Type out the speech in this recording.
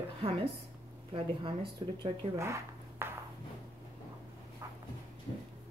Hummus. Apply the hummus to the turkey wrap.